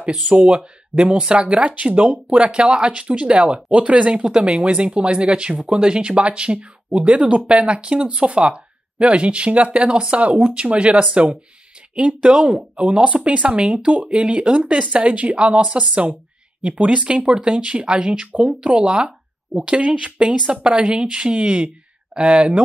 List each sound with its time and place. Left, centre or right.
0.3 s speech: right
10.1 s speech: right
13.6 s speech: centre
13.8 s speech: right